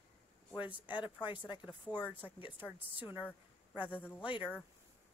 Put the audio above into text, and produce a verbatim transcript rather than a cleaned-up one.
Was at a price that I could afford so I can get started sooner rather than later.